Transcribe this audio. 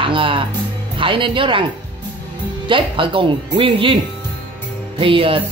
Hãy nên nhớ rằng chết phải còn nguyên zin thì.